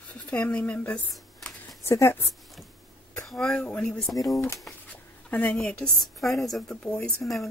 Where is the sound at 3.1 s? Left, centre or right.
Centre.